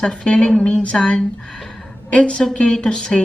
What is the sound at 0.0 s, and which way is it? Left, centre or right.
A woman's voice, left.